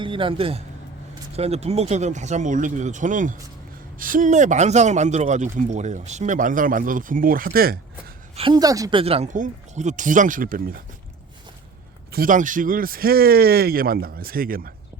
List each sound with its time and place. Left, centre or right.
0.0 s a man's voice: right
8.4 s a man's voice: centre; by 10.8 s right
12.1 s a man's voice: right